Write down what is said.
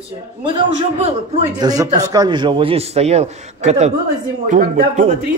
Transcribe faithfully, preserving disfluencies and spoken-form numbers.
Мы это уже было, пройденный Да этап. Запускали же, вот здесь стоял. Это было зимой, когда было.